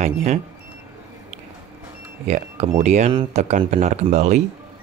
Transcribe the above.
Hanya. Ya, kemudian tekan benar kembali.